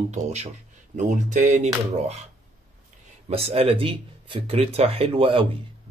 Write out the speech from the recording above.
18. نقول تاني بالراحة، المسألة دي فكرتها حلوة قوي.